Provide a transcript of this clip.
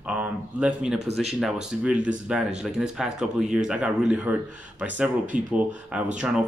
left me in a position that was severely disadvantaged. Like in this past couple of years, I got really hurt by several people. I was trying to